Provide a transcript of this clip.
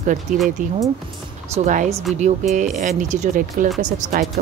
करती रहती हूँ। So guys, video के नीचे जो रेड कलर का सब्सक्राइब का